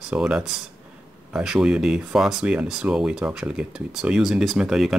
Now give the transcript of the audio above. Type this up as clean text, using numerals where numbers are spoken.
So that's, I show you the fast way and the slow way to actually get to it. So using this method, you can